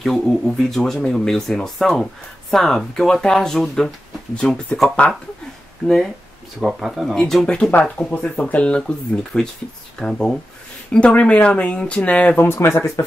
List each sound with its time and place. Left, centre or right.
0.0 s speech: centre
6.6 s speech: centre
8.1 s speech: centre; by 12.9 s left